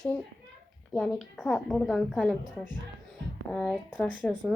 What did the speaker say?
Yani buradan kalem tıraşlıyorsunuz.